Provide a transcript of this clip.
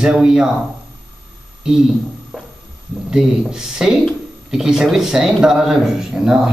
زاوية IDC اللي كيساوي 90 درجة بجوج، يعني.